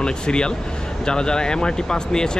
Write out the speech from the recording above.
অনেক সিরিয়াল। যারা যারা এমআরটি পাস নিয়েছেন।